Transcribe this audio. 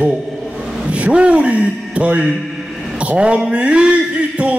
表裏一体、紙一重。